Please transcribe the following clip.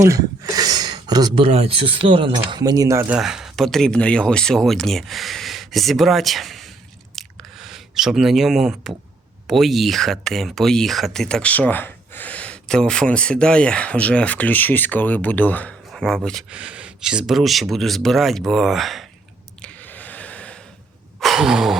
Розбираю цю сторону. Мені потрібно його сьогодні зібрати, щоб на ньому поїхати. Так що телефон сідає, вже включусь, коли буду, мабуть, чи зберу, чи буду збирати, бо. Фу.